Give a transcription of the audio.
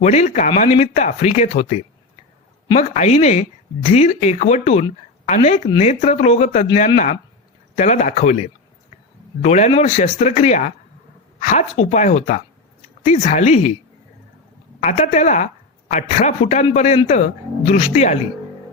वडील कामानिमित्त आफ्रिकेत होते. मग आईने धीर एकवटून अनेक नेत्ररोगतज्ञांना त्याला दाखवले. डोळ्यांवर शस्त्रक्रिया हाच उपाय होता. ती झालीही. आता त्याला 18 फुटांपर्यंत दृष्टी आली.